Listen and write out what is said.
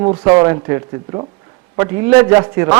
3,000 ಅಂತ ಹೇಳ್ತಿದ್ರು, ಬಟ್ ಇಲ್ಲೇ ಜಾಸ್ತಿ ಇರೋದು.